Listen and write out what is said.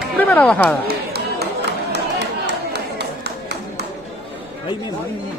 Primera bajada. Ahí mismo, ahí mismo.